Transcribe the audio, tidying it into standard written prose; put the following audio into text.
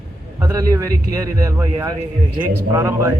ಅದರಲ್ಲಿ very clear ಇದೆ ಅಲ್ವಾ, ಯಾರು ಹೇಗೆ ಪ್ರಾರಂಭ.